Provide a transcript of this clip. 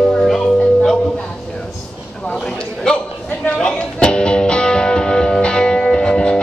Nope. Nope. Yes. And nobody gets Go. And nobody gets.